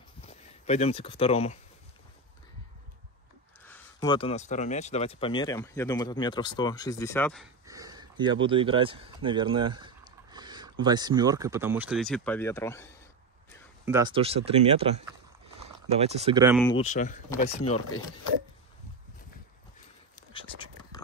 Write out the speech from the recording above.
Пойдемте ко второму. Вот у нас второй мяч. Давайте померяем. Я думаю, тут метров 160. Я буду играть, наверное, восьмеркой, потому что летит по ветру. Да, 163 метра. Давайте сыграем лучше восьмеркой. Сейчас чуть поправлю.